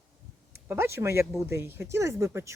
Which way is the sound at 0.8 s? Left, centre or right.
Right.